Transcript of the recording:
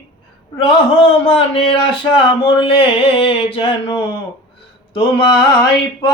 রহমানের আশা মরলে যেন তোমায়।